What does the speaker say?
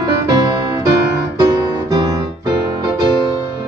(no speech)